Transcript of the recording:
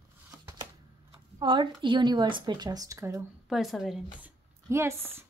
और यूनिवर्स पे ट्रस्ट करो, परसेवरेंस। यस।